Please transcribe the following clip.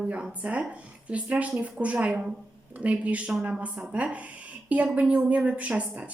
Które strasznie wkurzają najbliższą nam osobę i jakby nie umiemy przestać.